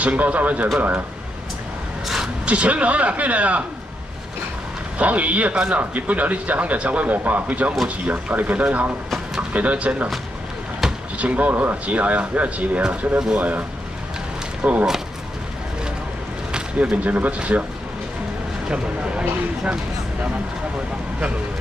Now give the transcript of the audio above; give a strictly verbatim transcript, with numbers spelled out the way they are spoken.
千块上面一个过来啊！一千就好啦，紧来啦！黄鱼伊个干啊，日本料你这只烘起来超过五百，规只拢无饲啊，家己摕倒去烘，摕倒去煎啊，一千块就好啦，钱来啊，你爱钱尔，啥物无爱啊？好无？你的面前有阁一只。